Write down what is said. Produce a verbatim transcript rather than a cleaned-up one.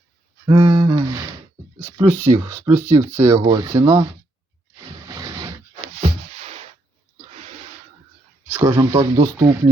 З плюсів. З плюсів це його ціна. Скажімо так, доступні.